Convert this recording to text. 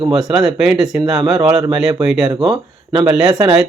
போதெல்லாம் அந்த பெயிண்ட்டு சிந்தாமல் ரோலர் மேலேயே போயிட்டே இருக்கும். நம்ம லேசாக.